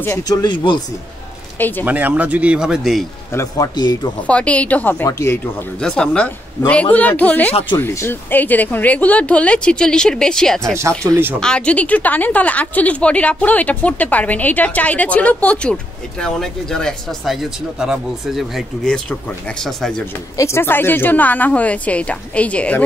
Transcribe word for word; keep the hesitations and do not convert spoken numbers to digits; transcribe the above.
ছিচল্লিশ বলছি, এই যে মানে আমরা যদি এইভাবে দেই তাহলে ফর্টি এইটও হবে, ফর্টি এইটও হবে, ফর্টি এইটও হবে। জাস্ট আমরা রেগুলার ধরলে সাতচল্লিশ। এই যে দেখুন, রেগুলার ধরলে ছিচল্লিশের বেশি আছে, সাতচল্লিশ হবে। আর যদি একটু টানেন তাহলে আটচল্লিশ বডির আপুরাও এটা পড়তে পারবেন। এইটার চাহিদা ছিল প্রচুর। এটা অনেকে যারা এক্সট্রা সাইজের ছিল তারা বলছে যে ভাই একটু রিস্টক করেন এক্সট্রা সাইজের জন্য, এক্সট্রা সাইজের জন্য আনা হয়েছে এটা। এই যে।